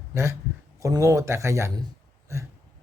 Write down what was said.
นะคนโง่แต่ขยันนะ